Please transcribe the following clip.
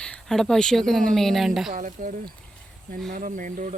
അവിടെ പശുവൊക്കെ നിന്ന് മെയിനാണ്ട. Palakkad Nenmara main road.